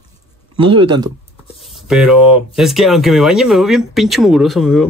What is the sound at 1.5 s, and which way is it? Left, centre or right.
Speech, centre.